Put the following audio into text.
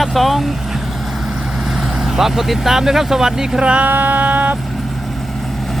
สอง ฝากกดติดตามด้วยครับ สวัสดีครับ